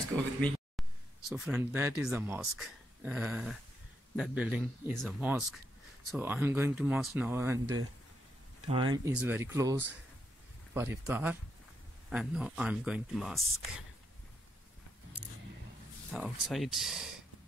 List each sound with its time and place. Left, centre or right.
0.4 s speech: centre
0.8 s a sound: centre
1.3 s speech: centre
16.1 s speech: centre